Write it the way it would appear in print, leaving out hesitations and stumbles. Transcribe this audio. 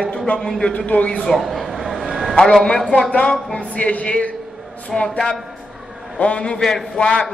Tout lòt moun de tout orizon. Alò, mwen kontan pou m syeje sou yon tab yon nouvèl fwa.